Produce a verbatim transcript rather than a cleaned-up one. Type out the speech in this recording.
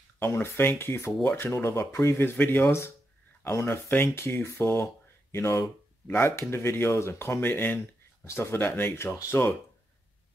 I wanna thank you for watching all of our previous videos. I wanna thank you for, you know, liking the videos and commenting and stuff of that nature. So,